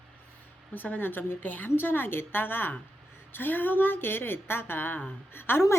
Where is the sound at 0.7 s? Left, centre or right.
Left.